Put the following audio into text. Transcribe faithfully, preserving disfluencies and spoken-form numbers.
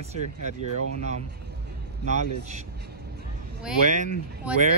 Answer at your own um knowledge. When, When, where.